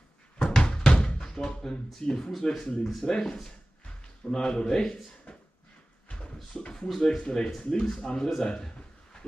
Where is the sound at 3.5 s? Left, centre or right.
Left.